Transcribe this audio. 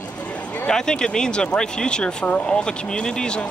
I think it means a bright future for all the communities.